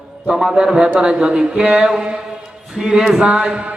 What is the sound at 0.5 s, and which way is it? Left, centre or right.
Speech, right.